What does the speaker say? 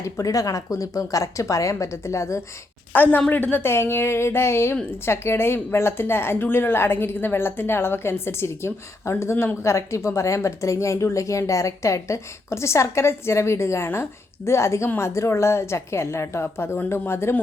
അരിപ്പൊടിയുടെ കണക്കൊന്നും ഇപ്പം കറക്റ്റ് പറയാൻ പറ്റത്തില്ല. അത് നമ്മളിടുന്ന തേങ്ങയുടെയും ചക്കയുടെയും വെള്ളത്തിന്റെ അതിന്റെ ഉള്ളിലുള്ള അടങ്ങിയിരിക്കുന്ന വെള്ളത്തിന്റെ അളവൊക്കെ അനുസരിച്ചിരിക്കും. അതുകൊണ്ട് ഇതൊന്നും നമുക്ക് കറക്റ്റ് ഇപ്പം പറയാൻ പറ്റത്തില്ല. ഇനി അതിന്റെ ഉള്ളിലേക്ക് ഞാൻ ഡയറക്റ്റായിട്ട് കുറച്ച് ശർക്കര ചിരവിടുകയാണ്. ഇത് അധികം മധുരമുള്ള ചക്കയല്ല കേട്ടോ. അപ്പോൾ അതുകൊണ്ട് മധുരം.